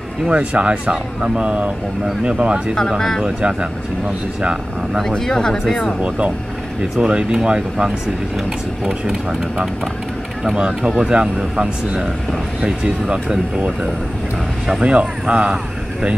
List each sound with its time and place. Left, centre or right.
0.3 s speech: right
3.0 s speech: centre
3.3 s speech: centre
5.0 s speech: centre
5.9 s speech: right
11.0 s speech: centre
14.7 s speech: right